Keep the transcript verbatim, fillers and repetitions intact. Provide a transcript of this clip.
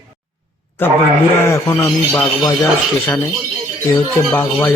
তা বন্ধুরা, এখন আমি বাগবাজার স্টেশনে। এ হচ্ছে বাগবাজার।